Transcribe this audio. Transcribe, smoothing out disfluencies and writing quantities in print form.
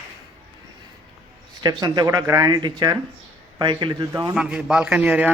Steps అంతా కూడా granite ఇచ్చారు. పైకి వెళ్ళి చూద్దాం. మనకి బాల్కనీ ఏరియా.